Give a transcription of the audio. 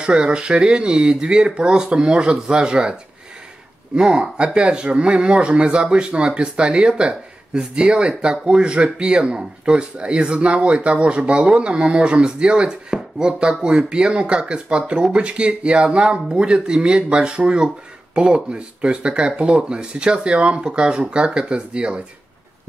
Расширение, и дверь просто может зажать. Но, опять же, мы можем из обычного пистолета сделать такую же пену. То есть из одного и того же баллона мы можем сделать вот такую пену, как из-под трубочки, и она будет иметь большую плотность. То есть такая плотность. Сейчас я вам покажу, как это сделать.